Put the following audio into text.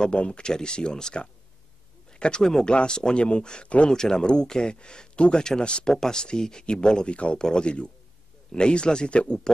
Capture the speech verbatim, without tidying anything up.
Tobom, kćeri Sionska. Kad čujemo glas o njemu, klonut će nam ruke, tuga će nas popasti i bolovi kao porodilju. Ne izlazite u